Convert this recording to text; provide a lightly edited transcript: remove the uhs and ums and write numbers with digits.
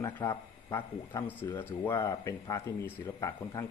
นะครับ พระกุถ้ำเสือถือว่าเป็นพระที่มีศิลปะค่อนข้าง